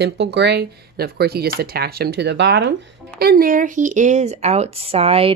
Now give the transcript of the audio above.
Simple gray, and of course you just attach them to the bottom. And there he is outside.